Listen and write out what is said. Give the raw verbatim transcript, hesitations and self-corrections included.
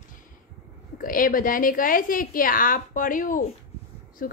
એ બધાને કહે છે કે આ પડ્યું. શું?